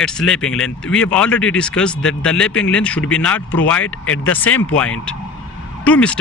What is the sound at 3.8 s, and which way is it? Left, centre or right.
Speech, left.